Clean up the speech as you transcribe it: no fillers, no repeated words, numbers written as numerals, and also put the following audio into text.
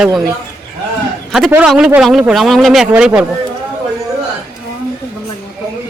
আমি হাতে পড়ো, আঙুলে পড়ো, আঙুলে পড়ো, আমার আঙুলে আমি একেবারেই পড়বো।